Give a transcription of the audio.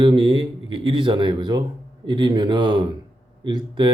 이름이 이게 1이잖아요. 그죠? 1이면은 1대